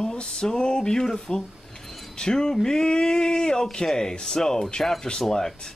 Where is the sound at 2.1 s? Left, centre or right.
Left.